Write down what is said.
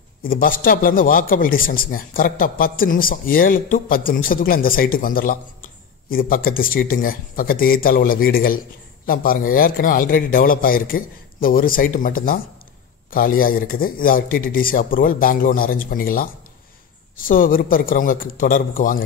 இது bus ஸ்டாப்லேருந்து walkable டிஸ்டன்ஸுங்க. கரெக்டாக 10 நிமிஷம், 7 to 10 நிமிஷத்துக்குள்ளே இந்த சைட்டுக்கு வந்துடலாம். இது பக்கத்து ஸ்ட்ரீட்டுங்க, பக்கத்து ஏத்தால உள்ள வீடுகள் எல்லாம் பாருங்கள். ஏற்கனவே ஆல்ரெடி டெவலப் ஆகிருக்கு. இந்த ஒரு சைட்டு மட்டும்தான் காலியாக இருக்குது. இது TTDC approval, bank loan arrange பண்ணிக்கலாம். ஸோ விருப்பம் இருக்கிறவங்க தொடர்புக்கு வாங்க.